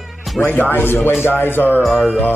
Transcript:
When guys are.